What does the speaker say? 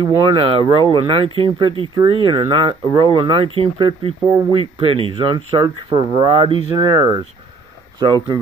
Won a roll of 1953 and a roll of 1954 wheat pennies, unsearched for varieties and errors. So